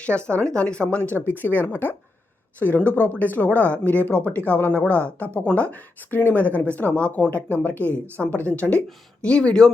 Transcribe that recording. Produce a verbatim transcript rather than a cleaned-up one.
చేస్తానని దానికి సంబంధించిన పిక్స్ ఇవే అనమాట. సో ఈ రెండు ప్రాపర్టీస్లో కూడా మీరు ఏ ప్రాపర్టీ కావాలన్నా కూడా తప్పకుండా స్క్రీన్ మీద కనిపిస్తున్న మా కాంటాక్ట్ నెంబర్కి సంప్రదించండి. ఈ వీడియో.